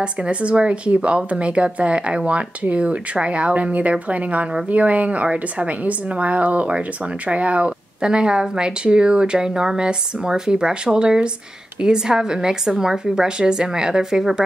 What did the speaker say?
And this is where I keep all of the makeup that I want to try out. I'm either planning on reviewing or I just haven't used in a while or I just want to try out. Then I have my two ginormous Morphe brush holders. These have a mix of Morphe brushes and my other favorite